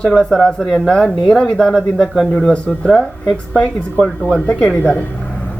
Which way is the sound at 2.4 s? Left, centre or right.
Centre.